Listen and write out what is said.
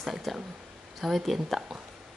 Down 才会颠倒。